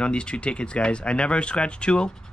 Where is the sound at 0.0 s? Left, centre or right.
Left.